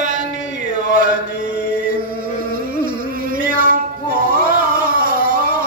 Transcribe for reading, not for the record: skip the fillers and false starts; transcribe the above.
ودين.